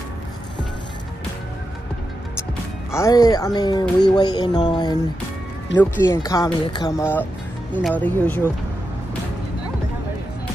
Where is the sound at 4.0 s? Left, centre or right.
Centre.